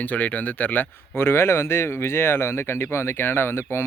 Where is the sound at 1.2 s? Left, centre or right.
Left.